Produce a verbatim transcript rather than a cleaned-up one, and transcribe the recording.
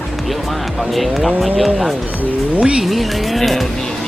เยอะมากตอนนี้กลับมาเยอะแล้ว โอ้ยนี่อะไรอ่ะ นี่นี่